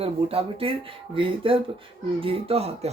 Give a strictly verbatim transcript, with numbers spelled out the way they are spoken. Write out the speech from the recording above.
ভোটাভুটির গৃহীতের গৃহীত হতে।